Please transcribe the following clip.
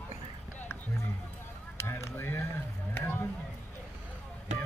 Queenie Adalea and Aspen.